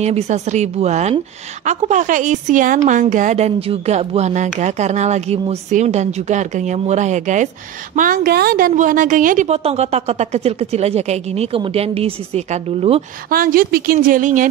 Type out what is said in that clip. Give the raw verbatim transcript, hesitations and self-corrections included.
Bisa seribuan. Aku pakai isian mangga dan juga buah naga karena lagi musim dan juga harganya murah ya guys. Mangga dan buah naganya dipotong kotak-kotak kecil-kecil aja kayak gini, kemudian disisihkan dulu. Lanjut bikin jelinya.